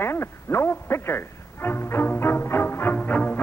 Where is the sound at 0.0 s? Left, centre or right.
Left.